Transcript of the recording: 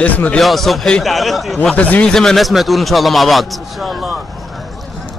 اسمه ضياء صبحي، وملتزمين زي ما الناس ما تقول ان شاء الله مع بعض. ان شاء الله.